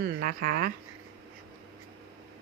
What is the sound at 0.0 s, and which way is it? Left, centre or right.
Speech, right.